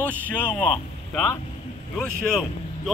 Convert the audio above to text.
No chão, ó, tá? No chão.